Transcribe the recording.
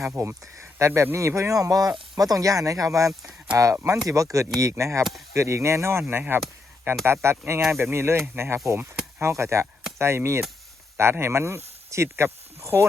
ครับผมตัดแบบนี้พ่อพี่น้องบ่ต้องย่านนะครับว่า มันสิบ่เกิดอีกนะครับ เกิดอีกแน่นอนนะครับ การตัดตัดง่าย ๆ แบบนี้เลยนะครับ ผมเฮาก็จะใส่มีดตัดให้มันชิดกับโคน